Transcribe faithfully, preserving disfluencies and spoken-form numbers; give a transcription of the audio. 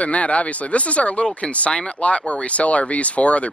Than that, obviously, this is our little consignment lot where we sell R Vs for other